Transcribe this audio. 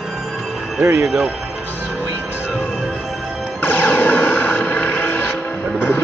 There you go. Sweet zone.